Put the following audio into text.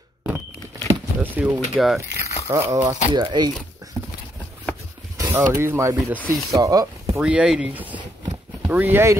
Let's see what we got. Uh-oh, I see a 8. Oh, these might be the seesaw. Up, 380. 380.